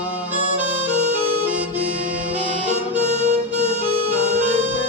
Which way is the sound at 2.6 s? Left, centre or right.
Right.